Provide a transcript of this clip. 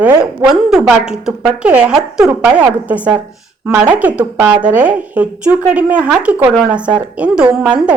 ಒಂದು ಬಾಟ್ಲಿ ತುಪ್ಪಕ್ಕೆ 10 ರೂಪಾಯಿ ಆಗುತ್ತೆ ಸರ್. ಮಡಕೆ ತುಪ್ಪ ಆದರೆ ಹೆಚ್ಚು ಕಡಿಮೆ ಹಾಕಿ ಕೊಡೋಣ ಸರ್ ಎಂದು ಮಂದ.